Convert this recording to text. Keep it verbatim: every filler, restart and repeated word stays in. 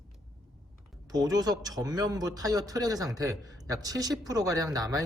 보조석 전면부 타이어 tread 상태 약 칠십 퍼센트가량 남아있는